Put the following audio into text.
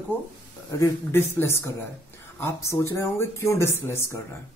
को डिस्प्लेस कर रहा है। आप सोच रहे होंगे क्यों डिस्प्लेस कर रहा है।